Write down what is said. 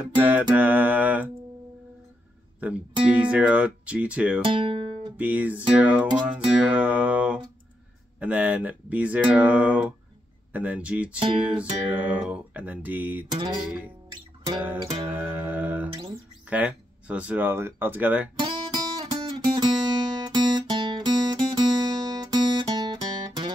Da, da. Then B0, G2, B0, 1, 0, and then B0, and then G2, 0, and then D, D, da, da. Okay, so let's do it all together.